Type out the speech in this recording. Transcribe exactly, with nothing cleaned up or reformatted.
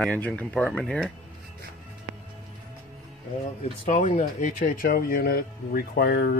Engine compartment here. Uh, installing the H H O unit requires